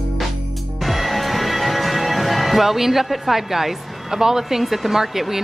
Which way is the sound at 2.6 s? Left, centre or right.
Centre.